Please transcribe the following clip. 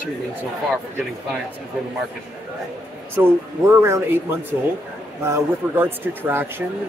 Been so far for getting clients and go to market? So we're around 8 months old. With regards to traction,